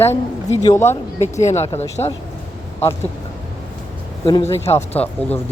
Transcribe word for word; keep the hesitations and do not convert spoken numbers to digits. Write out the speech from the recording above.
Videolar bekleyen arkadaşlar artık önümüzdeki hafta olur.